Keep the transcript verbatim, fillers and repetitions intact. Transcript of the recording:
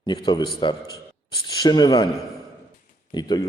Niech to wystarczy. Wstrzymywanie. I to już.